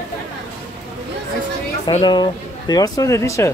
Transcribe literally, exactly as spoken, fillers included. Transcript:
Hello. They are so delicious.